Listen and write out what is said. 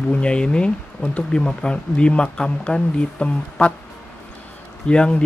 Ibunya ini untuk dimakamkan di tempat yang